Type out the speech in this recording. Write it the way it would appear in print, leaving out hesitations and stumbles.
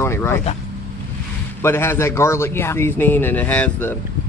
Right? But it has that garlic seasoning and it has the...